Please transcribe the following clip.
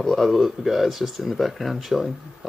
Couple of other little guys just in the background chilling.